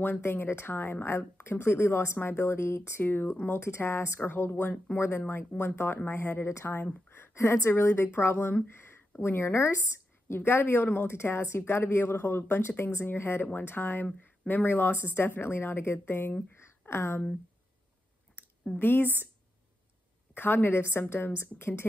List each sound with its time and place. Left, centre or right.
0.2 s speech: left
3.0 s speech: left
3.4 s speech: left
4.9 s speech: left
16.5 s a sound: left
18.8 s speech: left
20.3 s speech: left